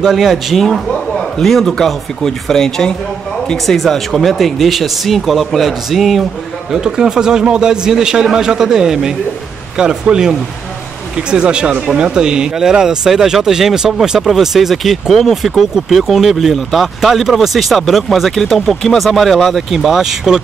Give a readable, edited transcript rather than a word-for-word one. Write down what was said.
Alinhadinho. Lindo o carro ficou de frente, hein? O que que vocês acham? Comenta aí, deixa assim, coloca um LEDzinho. Eu tô querendo fazer umas maldadezinhas e deixar ele mais JDM, hein? Cara, ficou lindo. O que que vocês acharam? Comenta aí, hein? Galera, saí da JGM só pra mostrar pra vocês aqui como ficou o cupê com neblina, tá? Tá ali pra vocês, tá branco, mas aqui ele tá um pouquinho mais amarelado aqui embaixo. Coloquei